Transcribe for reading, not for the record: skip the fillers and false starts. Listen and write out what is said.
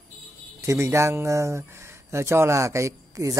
Thì mình đang cho là cái.